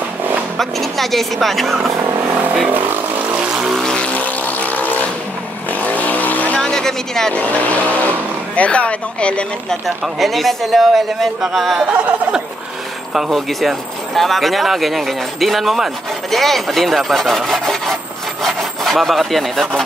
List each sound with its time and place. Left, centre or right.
0.6 s speech: centre
3.8 s vehicle: centre
4.5 s vehicle: left
6.6 s a sound: centre
7.3 s speech: left
10.0 s speech: centre
11.9 s a sound: right
13.1 s speech: centre
13.5 s speech: centre